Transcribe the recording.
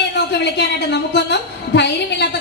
നോക്കി വിളിക്കാനായിട്ട് നമുക്കൊന്നും ധൈര്യമില്ലാത്ത.